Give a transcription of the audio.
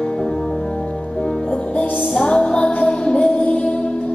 But they sound like a million.